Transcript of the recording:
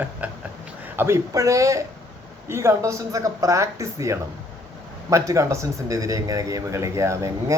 അപ്പോൾ ഇപ്പോഴേ ഈ കണ്ടസ്റ്റൻസ് ഒക്കെ പ്രാക്ടീസ് ചെയ്യണം, മറ്റ് കണ്ടസ്റ്റൻസിന്റെ എതിരെ എങ്ങനെ ഗെയിം കളിക്കാം, എങ്ങനെ.